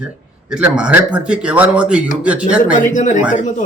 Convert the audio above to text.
એટલે મારે ફરીથી કહેવાનું હોય કે યોગ્ય છે કે નહીં. નગરપાલિકાના રેકોર્ડમાં તો.